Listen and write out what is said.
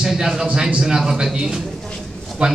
Al llarg dels anys d'anar repetint. Quan